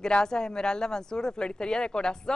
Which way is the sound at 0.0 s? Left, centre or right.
Centre.